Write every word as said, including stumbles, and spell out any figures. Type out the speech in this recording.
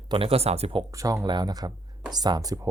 ตัวนี้ก็ สามสิบหก ช่องแล้วนะครับ